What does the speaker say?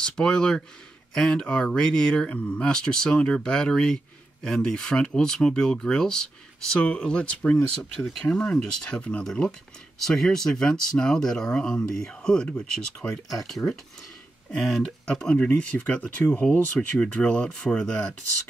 Spoiler and our radiator and master cylinder battery and the front Oldsmobile grills. So let's bring this up to the camera and just have another look. So here's the vents now that are on the hood, which is quite accurate. And up underneath you've got the two holes which you would drill out for that